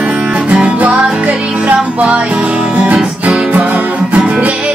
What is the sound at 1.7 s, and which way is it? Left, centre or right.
Music, right.